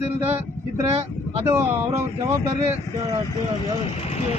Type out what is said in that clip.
ಇಲ್ಲದೆ ಇದ್ದರೆ ಅದು ಅವರವ್ರ ಜವಾಬ್ದಾರಿ.